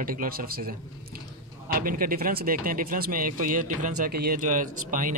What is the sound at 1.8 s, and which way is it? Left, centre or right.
Speech, right.